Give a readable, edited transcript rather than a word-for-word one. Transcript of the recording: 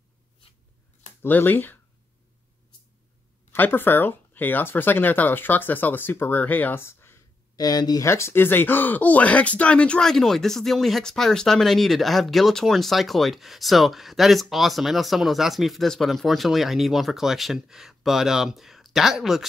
Lily. Hyper Feral. Chaos. For a second there, I thought it was Trucks. I saw the super rare Chaos. And the Hex is a, oh, a Hex Diamond Dragonoid! This is the only Hex Pyrus Diamond I needed. I have Gillator and Cycloid. So that is awesome. I know someone was asking me for this, but unfortunately, I need one for collection. But that looks